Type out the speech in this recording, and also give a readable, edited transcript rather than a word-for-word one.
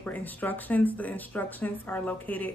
Instructions. The instructions are located